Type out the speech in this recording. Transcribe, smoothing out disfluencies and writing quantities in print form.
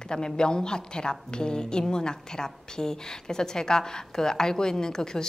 그다음에 명화 테라피, 인문학 테라피. 그래서 제가 그 알고 있는 그 교수.